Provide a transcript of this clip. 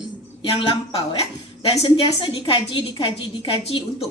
Yang lampau ya, dan sentiasa dikaji, dikaji, dikaji untuk.